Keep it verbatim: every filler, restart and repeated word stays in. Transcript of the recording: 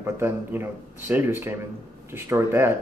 But then, you know, Saviors came and destroyed that.